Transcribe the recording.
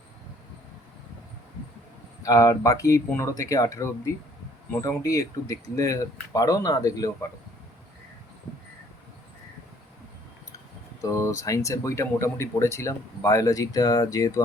আর বাকি 15 থেকে 18 অবধি মোটামুটি একটু দেখলে পারো, না দেখলেও পারো। তো সায়েন্সের বইটা মোটামুটি পড়েছিলাম। বায়োলজিটা যেহেতু।